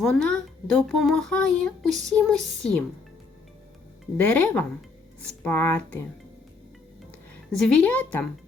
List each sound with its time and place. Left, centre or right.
0.0 s speech: centre
4.2 s speech: centre
7.5 s speech: centre